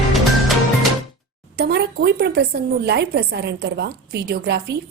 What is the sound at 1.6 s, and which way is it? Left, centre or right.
A woman's voice, right.